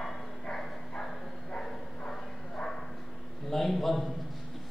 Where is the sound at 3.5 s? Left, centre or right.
Centre.